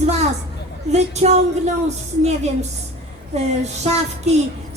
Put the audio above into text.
Z Was wyciągną z, nie wiem, z szafki.